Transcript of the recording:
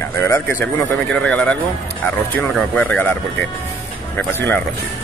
De verdad que si alguno de ustedes me quiere regalar algo, arroz chino es lo que me puede regalar, porque me fascina el arroz chino.